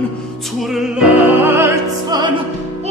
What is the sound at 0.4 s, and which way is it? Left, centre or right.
Music, centre.